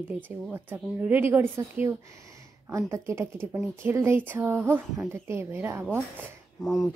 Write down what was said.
चाहिँ ऊ अचार पनि रेडी गरिसक्यो। अन्त केटाकेटी पनि खेल्दैछ हो। अन्त त्यही भएर अब मोमो।